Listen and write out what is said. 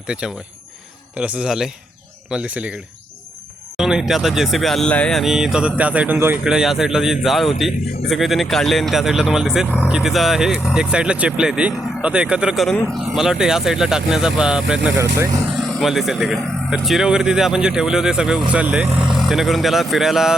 त्याच्यामुळे तर असं झालं आहे, तुम्हाला दिसेल इकडे. म्हणून इथे आता JCB आलेला आहे आणि तो आता त्या साईडून जो इकडे या साईडला जी जाळ होती ती सगळी त्यांनी काढली आणि त्या साईडला तुम्हाला दिसेल की तिचा हे एक साईडला चेपले ती आता एकत्र करून मला वाटतं ह्या साईडला टाकण्याचा प्रयत्न करतोय, तुम्हाला दिसेल तिकडे. तर चिरे वगैरे तिथे आपण जे ठेवले होते सगळे उचलले, जेणेकरून त्याला फिरायला.